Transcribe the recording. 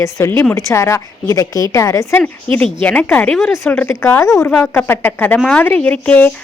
சொல்லி முடிச்சாரா. இதை கேட்ட அரசன், இது எனக்கு அறிவுரை சொல்றதுக்காக உருவாக்கப்பட்ட கதை மாதிரி இருக்கே.